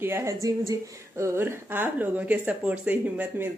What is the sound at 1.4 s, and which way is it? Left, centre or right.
Speech, right.